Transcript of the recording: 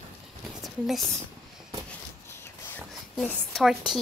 It's Miss Tortilla.